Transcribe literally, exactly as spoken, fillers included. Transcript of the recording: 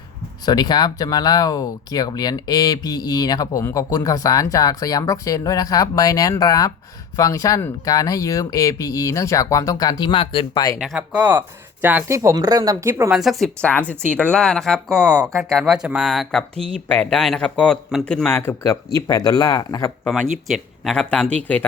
สวัสดีครับ จะมาเล่าเกี่ยวกับเหรียญ APE นะครับผมขอบคุณข่าวสารจากสยามบล็อกเชนด้วยนะครับ Binance รับฟังก์ชันการให้ยืม APE เนื่องจากความต้องการที่มากเกินไปนะครับ ก็จากที่ผมเริ่มทำคลิปประมาณสัก สิบสาม สิบสี่ ดอลลาร์นะครับ ก็คาดการณ์ว่าจะมากลับที่ ยี่สิบแปด ได้นะครับ ก็มันขึ้นมาเกือบเกือบยี่สิบแปด ดอลลาร์นะครับ ประมาณ ยี่สิบเจ็ด นะครับ ตามที่เคย